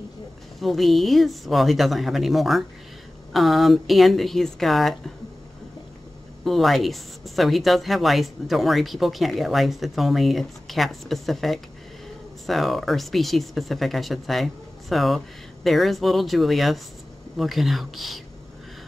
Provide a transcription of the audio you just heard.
Fleas. Well, he doesn't have any more. And he's got lice. So he does have lice. Don't worry, people can't get lice. It's cat specific. So, or species specific, I should say. So there is little Julius. Look at how cute.